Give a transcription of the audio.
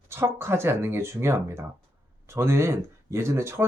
척하지 않는 게 중요합니다. 저는 예전에